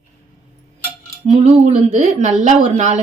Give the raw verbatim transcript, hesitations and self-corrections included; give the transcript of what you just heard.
முழு உளுந்து நல்லா ஒரு நாலு.